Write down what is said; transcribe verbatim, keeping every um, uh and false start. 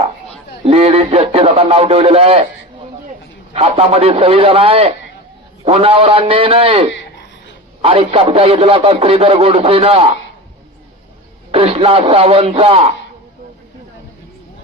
Ladies justice आता नाव ठेवलेलं आहे. हातामध्ये संविधान आहे, कुणावर अन्याय नाही. आणि कब्जा घेतला आता श्रीधर गोडसेनं कृष्णा सावंतचा.